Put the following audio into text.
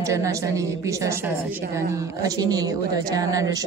者那舍尼，毗舍舍悉达尼，阿悉尼乌德迦那日。